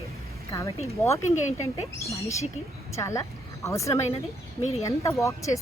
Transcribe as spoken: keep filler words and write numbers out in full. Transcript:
కాబట్టి వాకింగ్ ఏంటంటే మనిషికి చాలా అవసరమైనది. మీరు ఎంత వాక్ చేస్తే.